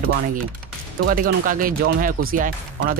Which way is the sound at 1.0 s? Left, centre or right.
Right.